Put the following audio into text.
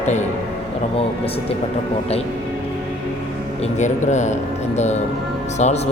ரொம்ப பிரசித்தி பெற்ற கோட்டை. இங்கே இருக்கிற இந்த.